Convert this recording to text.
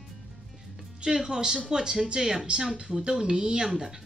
最后是和成这样，像土豆泥一样的。